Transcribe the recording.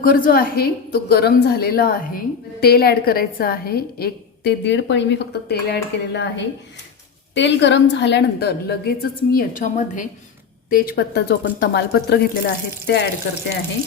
Cooker जो आहे तो गरम झालेला आहे. तेल ॲड करायचं आहे. 1 ते 1.5 पळी मी फक्त तेल ॲड केलेलं आहे. तेल गरम झाल्यानंतर लगेचच मी याच्यामध्ये तेजपत्ता जो आपण तमालपत्र घेतलेला आहे ते ॲड करते आहे.